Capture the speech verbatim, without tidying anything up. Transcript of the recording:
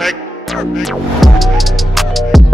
(no speech)